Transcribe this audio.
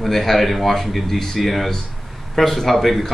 When they had it in Washington, D.C., and I was impressed with how big the